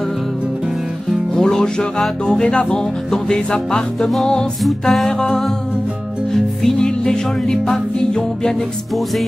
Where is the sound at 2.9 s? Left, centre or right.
Centre.